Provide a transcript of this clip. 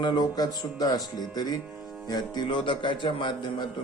लोकात सुद्धा असले तरी या तिलोदकाच्या माध्यमातून.